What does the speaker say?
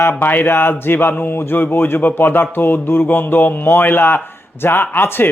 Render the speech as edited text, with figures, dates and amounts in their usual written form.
Virus, জীবাণু, জৈব অজৈব পদার্থ, দুর্গন্ধ, ময়লা যা আছে।